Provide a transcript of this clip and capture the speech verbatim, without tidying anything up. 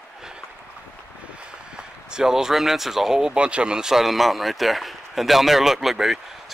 See all those remnants? There's a whole bunch of them on the side of the mountain right there. And down there, look, look, baby.